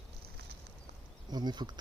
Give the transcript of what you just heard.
Вони фактично.